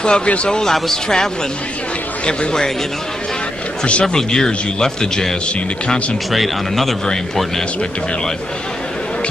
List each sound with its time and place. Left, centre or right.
0.0 s speech: left
4.0 s speech: centre
6.3 s speech: centre